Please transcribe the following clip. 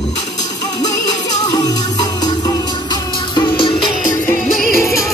Raise your hands. Raise your